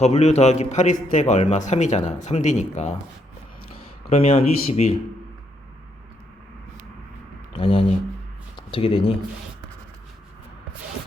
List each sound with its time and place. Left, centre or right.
0.0 s a man's voice: left
4.1 s a man's voice: left
7.5 s speech: left